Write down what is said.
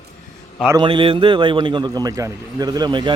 6 மணிலேருந்து ட்ரைவ் பண்ணி கொண்டிருக்க மெக்கானிக். இந்த இடத்துல.